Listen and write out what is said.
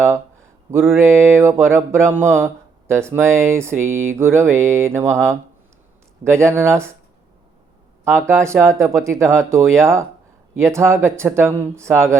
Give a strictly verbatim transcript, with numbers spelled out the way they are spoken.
गुरुरेव परब्रह्म तस्मै श्री गुरवे नमः. गजाननास आकाशात पतितः तोयः यथा गच्छतं सागर.